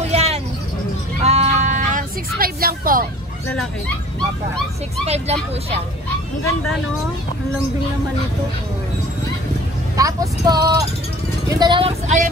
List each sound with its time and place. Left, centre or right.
0.0 s vehicle: right
1.2 s music: right
5.0 s speech: right
9.9 s speech: centre